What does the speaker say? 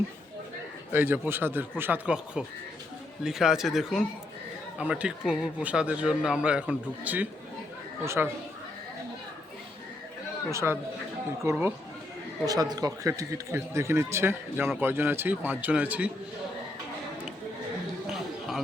এই যে প্রসাদ কক্ষ লেখা আছে দেখুন। আমরা ঠিক প্রভু প্রসাদের জন্য আমরা এখন ঢুকছি। প্রসাদ প্রসাদ করব। প্রসাদ কক্ষের টিকিট দেখে নিচ্ছে যে আমরা কয়জন আছি, পাঁচজন আছি।